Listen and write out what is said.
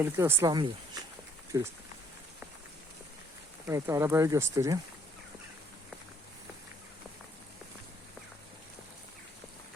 Böylelikle ıslanmıyor priz. Evet, arabayı göstereyim.